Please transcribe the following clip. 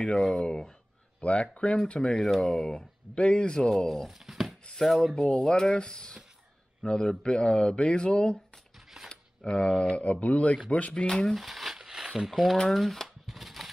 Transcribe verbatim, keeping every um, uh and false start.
Black cream tomato, basil, salad bowl lettuce, another uh, basil, uh, a Blue Lake bush bean, some corn.